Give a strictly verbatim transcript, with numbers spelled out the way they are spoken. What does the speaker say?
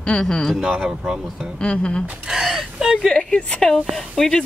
Mm-hmm. Did not have a problem with that. Mm-hmm. Okay, so we just